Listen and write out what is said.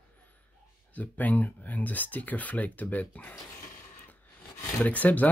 The paint and the sticker flaked a bit. But except that,